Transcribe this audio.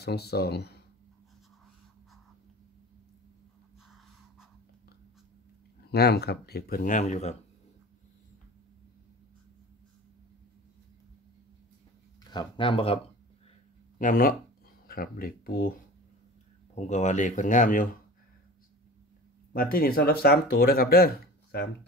22 งามครับ เลขเพิ่นงามอยู่ครับ ครับ งามบ่ครับ งามเนาะ ครับ เลขปู่ ผมก็ว่าเลขเพิ่นงามอยู่ มาที่นี่สำหรับสามตัวนะครับเด้อ สาม